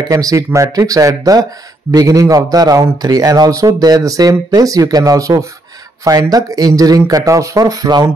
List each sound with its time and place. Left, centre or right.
0.1 s a man's voice: right